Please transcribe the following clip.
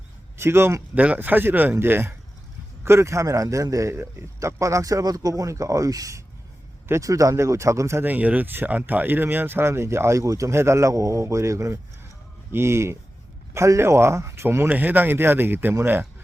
지금 내가 사실은 이제 그렇게 하면 안 되는데 딱 봐 낙찰 받고 보니까 아유씨, 대출도 안 되고 자금 사정이 여력치 않다 이러면 사람들이 이제 아이고 좀 해달라고 오고 이래. 그러면 이 판례와 조문에 해당이 돼야 되기 때문에.